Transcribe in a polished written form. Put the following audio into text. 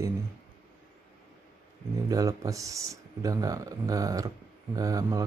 Ini. Ini udah lepas, udah nggak melekat.